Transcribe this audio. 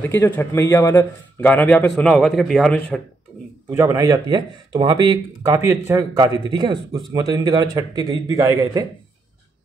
देखिए जो छठ मैया वाला गाना भी आपने सुना होगा, ठीक है, बिहार में छठ पूजा बनाई जाती है तो वहाँ पे एक काफ़ी अच्छा गाती थी, ठीक है, उस मतलब इनके द्वारा छठ के गीत भी गाए गए थे।